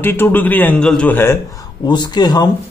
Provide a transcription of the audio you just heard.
22 degree angle जो है उसके हम